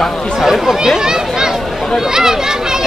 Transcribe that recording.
¿Y sabes por qué?